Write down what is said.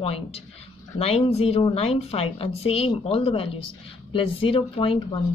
0.9095 and same all the values plus 0.1.